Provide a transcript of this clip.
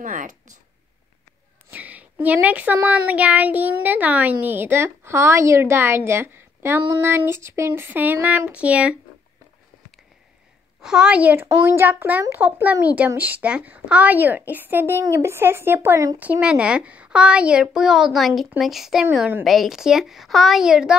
Mert. Yemek zamanı geldiğinde de aynıydı. Hayır derdi. Ben bunların hiçbirini sevmem ki. Hayır, oyuncaklarımı toplamayacağım işte. Hayır, istediğim gibi ses yaparım, kime ne? Hayır, bu yoldan gitmek istemiyorum belki. Hayır da.